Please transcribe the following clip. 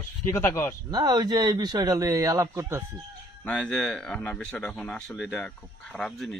কি কথা কস? না, ওই যে এই বিষয়টা লইয়া আলাপ করতেছি। না, এই যে না, বিষয়টা এখন আসলে এটা খুব খারাপ জিনিস।